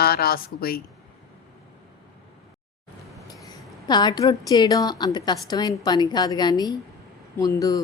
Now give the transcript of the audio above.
రాసుకుపోయి. తాటి రొట్టె చేయడం అంత కష్టమైన పని కాదు, కానీ ముందు.